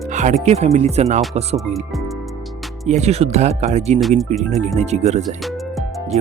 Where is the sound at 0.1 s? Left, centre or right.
Right.